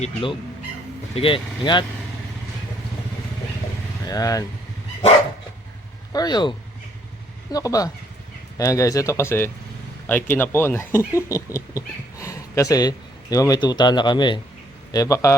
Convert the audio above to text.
Itlog. Sige, ingat. Ayan. Oreo! Ano ka ba? Ayan guys, ito kasi ay kinapon. Kasi, di ba may tuta na kami. Eh baka